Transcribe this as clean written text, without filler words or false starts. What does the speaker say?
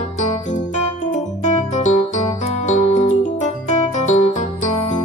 (no speech)